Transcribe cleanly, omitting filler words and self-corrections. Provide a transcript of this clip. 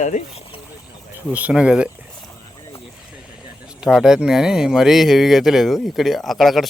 అది చూస్తున్నా కదే, స్టార్ట్ అవుతుంది కానీ మరీ హెవీగా అయితే లేదు. ఇక్కడ అక్కడక్కడ.